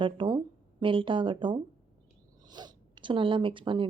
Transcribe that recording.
Melt ஆகட்டும். So நல்லா mix பண்ணி.